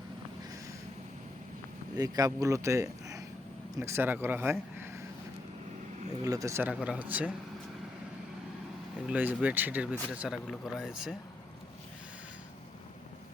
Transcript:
এই কাপগুলোতে অনেক চারা করা হয়, এগুলোতে চারা করা হচ্ছে। এগুলো এই যে বেডশিটের ভিতরে চারাগুলো করা হয়েছে।